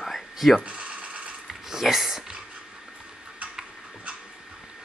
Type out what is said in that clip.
Hier. Yes.